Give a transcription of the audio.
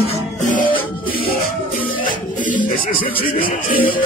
Ese es el chico.